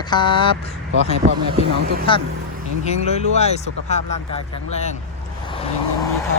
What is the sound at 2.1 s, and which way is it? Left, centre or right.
Speech, centre.